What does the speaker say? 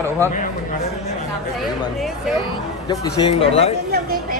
Đủ hết. Chị mình. Chúc chị Xuyên đồ tới.